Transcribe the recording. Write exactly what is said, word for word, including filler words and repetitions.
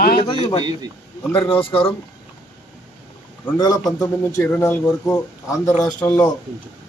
అందరికి నమస్కారం. రెండు వేల పంతొమ్మిది నుంచి ఇరవై నాలుగు వరకు ఆంధ్ర రాష్ట్రంలో.